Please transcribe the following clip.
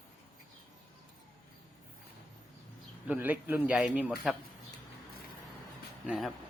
รุ่นเล็กรุ่นใหญ่มีหมดครับ นะครับ